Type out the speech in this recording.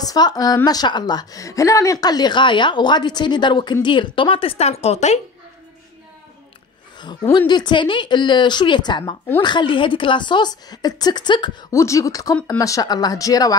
وصفه ما شاء الله. هنا راني نقلي غاية، وغادي تاني دروك ندير طوماطيس تاع القوطي، وندير تاني شوية تاع ماء، ونخلي هذيك la sauce التكتك وتجي قلت لكم ما شاء الله تجي روعه.